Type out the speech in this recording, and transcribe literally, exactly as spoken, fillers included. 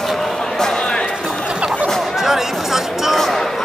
지한이 이 분 사십 초.